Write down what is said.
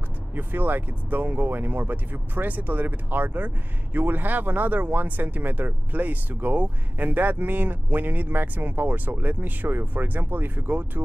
You feel like it don't go anymore, but if you press it a little bit harder, you will have another 1 centimeter place to go, and that means when you need maximum power. So let me show you. For example, if you go to